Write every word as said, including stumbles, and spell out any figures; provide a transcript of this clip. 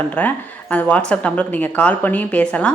பண்ணுறேன். அந்த வாட்ஸ்அப் நம்பருக்கு நீங்கள் கால் பண்ணியும் பேசலாம்.